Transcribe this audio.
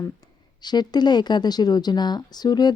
షట్తిల ఏకాదశి రోజున సూర్యోదయం.